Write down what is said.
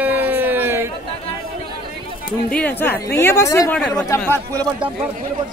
झुन्डिरहेछ हातमा। यहाँ बस्ने बडाहरू।